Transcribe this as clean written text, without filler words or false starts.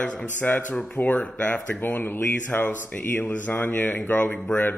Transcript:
I'm sad to report that after going to Lee's house and eating lasagna and garlic bread,